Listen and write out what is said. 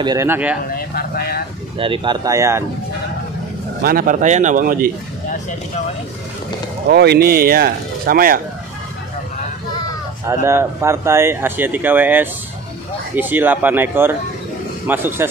Biar enak ya. Dari Partaian. Mana Partaian Bang Oji? Oh ini ya, sama ya. Ada partai Asiatica WS isi 8 ekor, masuk size.